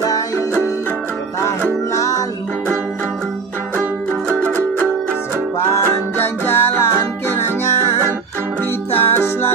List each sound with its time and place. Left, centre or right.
2.0 s music: left
5.7 s music: left
8.9 s music: left